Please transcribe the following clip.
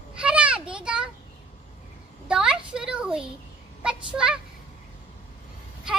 हरा देगा। दौड़ शुरू हुई। कछुआ।